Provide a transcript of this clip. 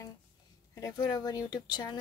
And refer our YouTube channel.